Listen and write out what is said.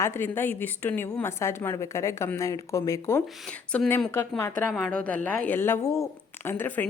ಆದ್ದರಿಂದ ಇದಿಷ್ಟು ನೀವು ಮಸಾಜ್ ಮಾಡಬೇಕಾದ್ರೆ ಗಮನ ಇಟ್ಕೋಬೇಕು. ಸುಮ್ಮನೆ ಮುಖಕ್ಕೆ ಮಾತ್ರ ಮಾಡೋದಲ್ಲ, ಎಲ್ಲವೂ ಅಂದರೆ.